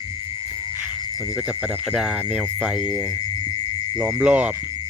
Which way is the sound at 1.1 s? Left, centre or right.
Centre.